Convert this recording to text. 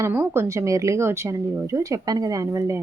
మనము కొంచెం ఎర్లీగా వచ్చానండి ఈరోజు. చెప్పాను కదా యాన్యువల్ డే.